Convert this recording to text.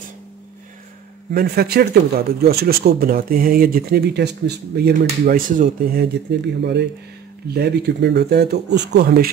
Manufacturer के मुताबिक जो ऑसिलोस्कोप बनाते हैं या जितने भी test measurement devices होते हैं, जितने भी हमारे लैब इक्विपमेंट होता है, तो उसको हमेशा।